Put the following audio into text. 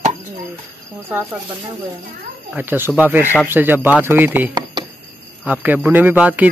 जी, वो साथ साथ बने हुए हैं ना। अच्छा, सुबह फिर सबसे जब बात हुई थी, आपके अब्बू ने भी बात की?